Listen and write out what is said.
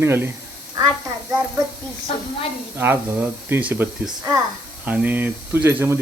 निघाली? 8200. 8332. हा. आणि तुझ्या ह्याच्यामध्ये?